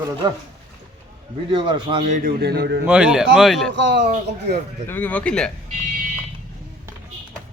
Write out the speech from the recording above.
Video করার সময় আমি এইটা উঠে। মহিলা, মহিলা। তুমি কি মহিলা?